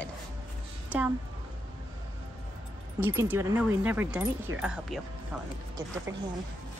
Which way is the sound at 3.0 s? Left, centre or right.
Centre.